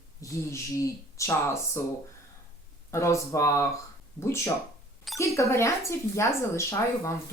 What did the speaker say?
Їжі, часу, розваг, будь-що. Кілька варіантів я залишаю вам в